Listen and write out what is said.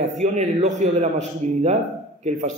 El elogio de la masculinidad que el fascismo.